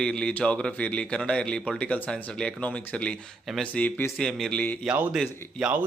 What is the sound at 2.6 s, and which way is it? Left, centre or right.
Speech, left.